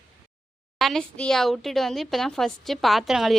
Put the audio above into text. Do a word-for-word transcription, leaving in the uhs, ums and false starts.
தானிஷ் தியா விட்டுட்டு வந்து இப்போ தான் ஃபஸ்ட்டு பாத்திரம் கழுவி.